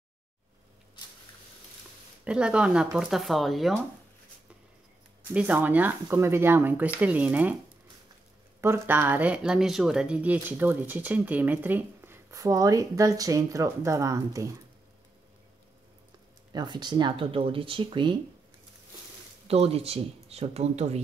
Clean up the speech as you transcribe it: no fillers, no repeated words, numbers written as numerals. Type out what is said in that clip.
Per la gonna portafoglio bisogna, come vediamo in queste linee, portare la misura di 10-12 cm fuori dal centro davanti. Ho segnato 12 qui, 12 sul punto.